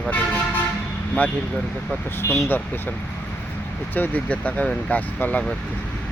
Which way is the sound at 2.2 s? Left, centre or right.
Left.